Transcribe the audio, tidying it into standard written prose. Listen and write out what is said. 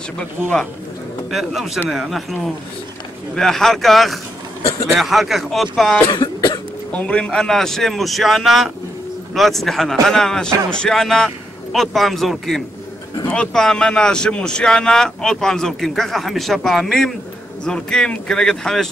שבגבורה. לא משנה, אנחנו... ואחר כך עוד פעם אומרים אנא השם הושיענא, לא הצליחנה, אנא השם הושיענא, עוד פעם זורקים. ועוד פעם אנא השם הושיענא, עוד פעם זורקים. ככה 5 פעמים זורקים כנגד 5.